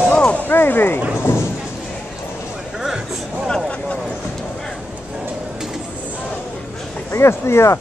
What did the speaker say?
Oh, baby! I guess the